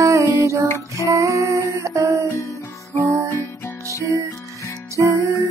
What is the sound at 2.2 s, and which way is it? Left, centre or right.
Music, left.